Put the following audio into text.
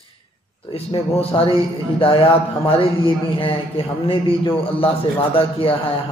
तो इसमें बहुत सारी हिदायत हमारे लिए भी हैं कि हमने भी जो अल्लाह से वादा किया है।